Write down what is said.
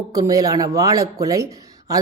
மேலான வாழைக்குலை.